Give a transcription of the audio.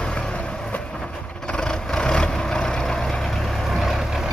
(no speech)